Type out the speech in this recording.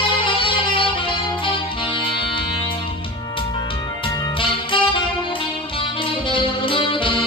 (no speech)